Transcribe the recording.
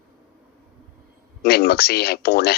เน้นบัก 4 ให้ปู่แหน่